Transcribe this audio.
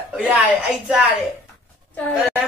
ꯌꯥꯔꯦ, ꯑꯩ ꯆꯥꯔꯦ꯫ ꯆꯥꯔꯦ꯫